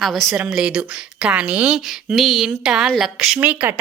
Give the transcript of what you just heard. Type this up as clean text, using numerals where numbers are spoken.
అవసరం లేదు. కానీ నీ ఇంట లక్ష్మీ.